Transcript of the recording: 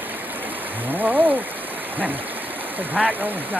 Oh, the pack.